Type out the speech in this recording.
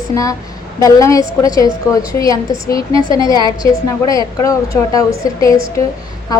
బెల్లం వేసి కూడా చేసుకోవచ్చు. ఎంత స్వీట్నెస్ అనేది యాడ్ చేసినా కూడా ఎక్కడో ఒక చోట ఉసిరి టేస్ట్, ఆ.